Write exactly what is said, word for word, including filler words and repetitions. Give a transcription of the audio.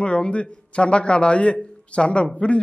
வந்து சண்டைக்காடாகி சண்டை பிரிஞ்சு.